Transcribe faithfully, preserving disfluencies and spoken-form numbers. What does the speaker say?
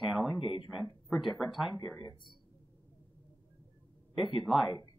Channel engagement for different time periods. If you'd like,